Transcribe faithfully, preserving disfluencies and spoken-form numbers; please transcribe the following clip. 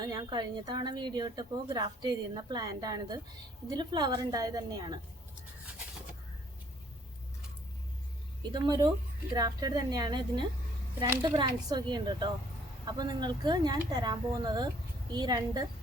ഞാൻ കഴിഞ്ഞ തവണ വീഡിയോ ഇട്ടപ്പോൾ ഗ്രാഫ്റ്റ് ചെയ്തിരുന്ന പ്ലാന്റ് ആണിത്. ഇതിൽ ഫ്ലവർ ഉണ്ടായത് തന്നെയാണ്. ഇതും ഒരു ഗ്രാഫ്റ്റഡ് തന്നെയാണ്. ഇതിന് രണ്ട് ബ്രാഞ്ചസ് ഒക്കെ ഉണ്ട് കേട്ടോ. അപ്പോൾ നിങ്ങൾക്ക് ഞാൻ തരാൻ പോകുന്നത് ഈ രണ്ട്.